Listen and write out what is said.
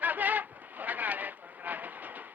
திறக்கிறாளே திறக்கிறாளே.